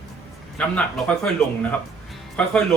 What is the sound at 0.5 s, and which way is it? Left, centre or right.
Speech, centre.